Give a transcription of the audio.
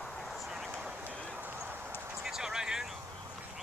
Let's get y'all right here.